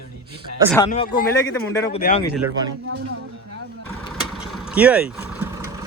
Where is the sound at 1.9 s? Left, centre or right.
Left.